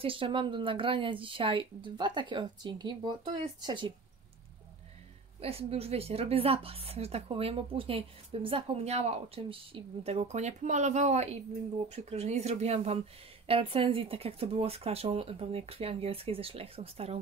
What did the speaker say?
Jeszcze mam do nagrania dzisiaj dwa takie odcinki, bo to jest trzeci. Ja sobie już, wiecie, robię zapas, że tak powiem, bo później bym zapomniała o czymś i bym tego konia pomalowała i bym było przykro, że nie zrobiłam wam recenzji, tak jak to było z klaszą pełnej krwi angielskiej ze szlechtą starą.